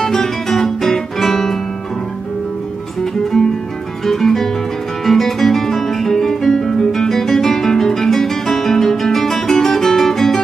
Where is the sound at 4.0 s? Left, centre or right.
Centre.